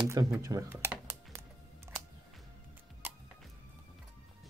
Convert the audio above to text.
Es mucho mejor.